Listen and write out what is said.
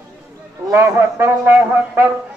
Allahu Akbar, Allahu Akbar.